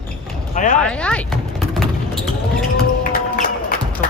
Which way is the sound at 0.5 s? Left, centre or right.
Left.